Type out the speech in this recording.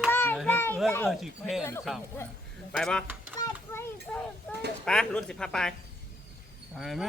เอ้ย เอ้ย สิแค่นเข้า ไปบ่ ไป รุ่นสิพาไป ไปไหม